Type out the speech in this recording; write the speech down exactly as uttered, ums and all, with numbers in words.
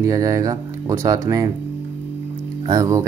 दिया जाएगा और साथ में वो।